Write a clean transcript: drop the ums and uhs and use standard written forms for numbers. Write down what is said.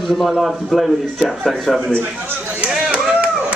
Of my life to play with these chaps. Thanks for having me.